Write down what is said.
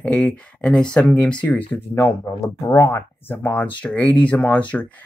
In a 7-game series, because you know, bro, LeBron is a monster, AD's a monster.